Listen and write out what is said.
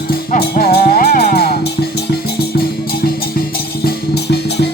โอ้โห